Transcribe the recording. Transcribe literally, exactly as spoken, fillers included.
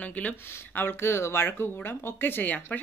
വേണമെങ്കിലും അവൾക്ക് വഴക്ക് കൂടാം, ഒക്കെ ചെയ്യാം. പക്ഷെ.